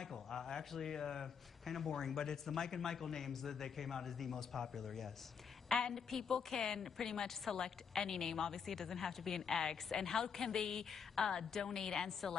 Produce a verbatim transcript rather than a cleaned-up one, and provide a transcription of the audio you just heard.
Michael. Uh, actually, uh, kind of boring, but it's the Mike and Michael names that they came out as the most popular, yes. And people can pretty much select any name. Obviously, it doesn't have to be an X. And how can they uh, donate and select?